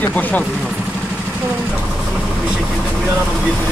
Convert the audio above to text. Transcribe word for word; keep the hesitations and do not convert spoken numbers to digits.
Boşaltmıyor. Bir şekilde uyaralım.